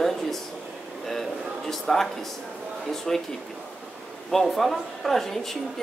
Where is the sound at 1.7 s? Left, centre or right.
Centre.